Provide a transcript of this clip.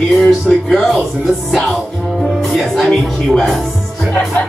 Here's to the girls in the South. Yes, I mean Key West.